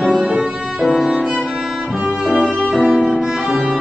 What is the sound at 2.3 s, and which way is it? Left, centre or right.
Music, right.